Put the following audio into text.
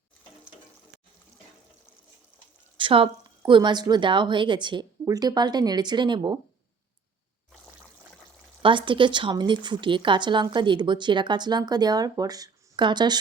সব কই মাছগুলো দেওয়া হয়ে গেছে, উল্টে পাল্টে নেড়ে চেড়ে নেব। 5 থেকে 6 মিনিট ফুটিয়ে কাঁচা লঙ্কা দিয়ে দেবো। চেরা কাঁচা লঙ্কা দেওয়ার পর কাঁচা।